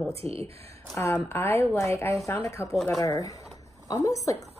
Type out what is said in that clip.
Tea. I found a couple that are almost like